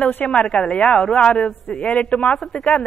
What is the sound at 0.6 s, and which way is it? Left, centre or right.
A woman's voice, left.